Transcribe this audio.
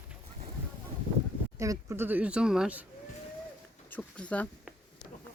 Evet, burada da üzüm var. Çok güzel.